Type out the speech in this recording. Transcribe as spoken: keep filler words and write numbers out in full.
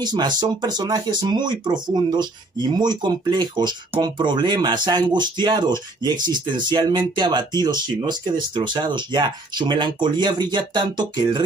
Mismas. Son personajes muy profundos y muy complejos, con problemas, angustiados y existencialmente abatidos, si no es que destrozados ya. Su melancolía brilla tanto que el